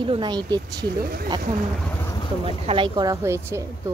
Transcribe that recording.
না, ইটের ছিল, এখন তোমার ঢালাই করা হয়েছে। তো।